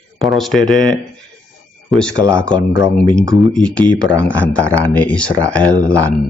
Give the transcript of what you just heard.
Para sederek, wis kelakon 2 minggu iki perang antarane Israel lan